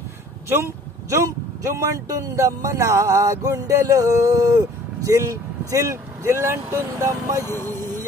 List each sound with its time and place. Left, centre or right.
0.5 s a sound: right
1.2 s speech: right
7.4 s speech: left